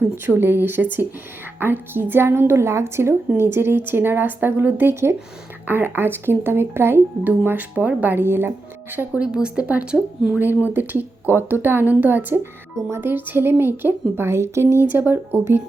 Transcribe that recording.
চলেই এসেছি। আর কী যে আনন্দ লাগছিল নিজের এই চেনা রাস্তাগুলো দেখে। আর আজ কিন্তু আমি প্রায় 2 মাস পর বাড়ি এলাম। আশা করি বুঝতে পারছো মনের মধ্যে ঠিক কতটা আনন্দ আছে। তোমাদের ছেলে মেয়েকে বাইকে নিয়ে যাবার অভিজ্ঞতা।